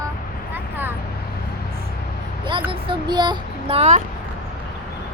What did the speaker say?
Tata. Jadę sobie na.